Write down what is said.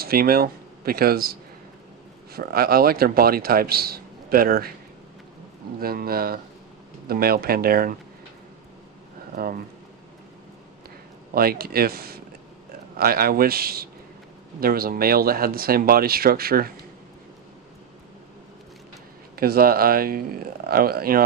Female, because I like their body types better than the male Pandaren. Like if I wish there was a male that had the same body structure, because I you know,